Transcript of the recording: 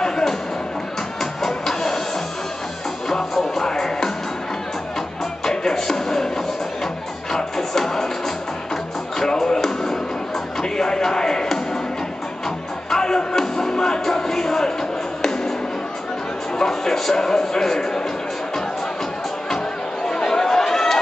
Und alles war vorbei. Denn der Sheriff hat gesagt, klaue nie ein Ei. Alle müssen mal kapieren, was der Sheriff will.